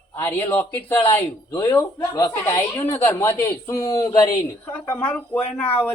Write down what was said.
આ રે લોકેટ ચડાયું, જોયું? લોકેટ આવી ગયું ને ઘરમાંથી શું કરીને. હા, તમારું કોઈ ના આવે.